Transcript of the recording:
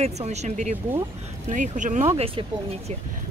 В Солнечном берегу, но их уже много, если помните.